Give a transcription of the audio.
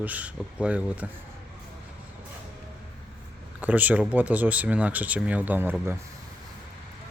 Будеш обклеювати. Коротше, робота зовсім інакша, чим я вдома робив.